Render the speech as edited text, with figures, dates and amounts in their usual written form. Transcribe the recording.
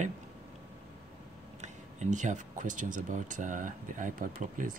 And if you have questions about the iPad Pro, please